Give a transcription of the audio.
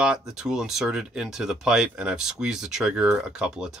Got the tool inserted into the pipe and I've squeezed the trigger a couple of